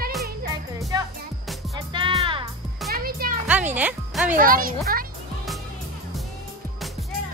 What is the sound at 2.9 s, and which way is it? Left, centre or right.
Music, right.